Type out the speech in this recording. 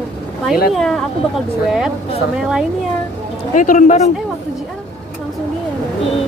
Lainnya, aku bakal duet sama yang lainnya. Ayo turun bareng. Waktu GR langsung dia.